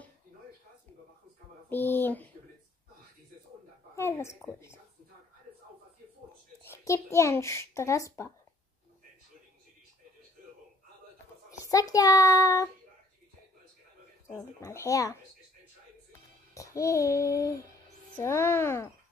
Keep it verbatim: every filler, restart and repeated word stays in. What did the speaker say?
B. Ja, das ist cool. Ich gebe dir einen Stressball. Ich sag ja. So, gib mal her. Okay. So.